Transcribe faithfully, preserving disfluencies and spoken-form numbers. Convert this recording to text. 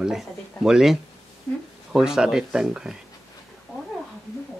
Molin? Hoi sa de tang khai.